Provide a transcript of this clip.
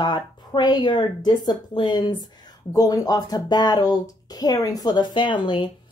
God, prayer, disciplines, going off to battle, caring for the family.